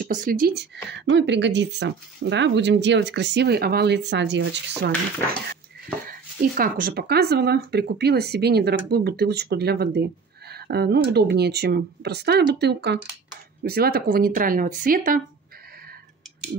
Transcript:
Последить, ну и пригодится. Да, будем делать красивый овал лица, девочки, с вами. И, как уже показывала, прикупила себе недорогую бутылочку для воды. Ну, удобнее, чем простая бутылка. Взяла такого нейтрального цвета.